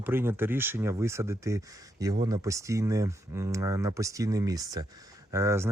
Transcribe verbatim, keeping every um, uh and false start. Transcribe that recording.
Прийнято рішення висадити його на постійне, м, на постійне місце. Е,